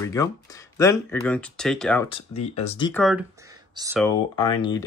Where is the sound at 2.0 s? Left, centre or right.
Centre.